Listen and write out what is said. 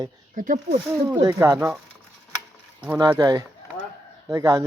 ก็จะปวด จะปวด ได้การเนาะ หัวหน้าใจ ได้การ